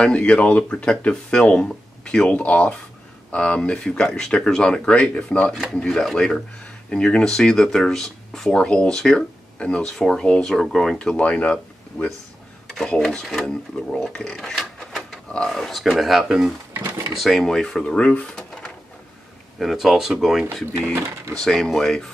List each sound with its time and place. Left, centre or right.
0.0 s speech: centre
5.9 s speech: centre
6.9 s speech: centre
12.7 s speech: centre
14.3 s printer: centre
15.5 s speech: centre
19.6 s speech: centre
21.5 s speech: centre